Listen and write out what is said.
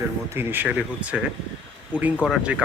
এর মধ্যে ইনিশিয়ালি হচ্ছে পুডিং করার যে।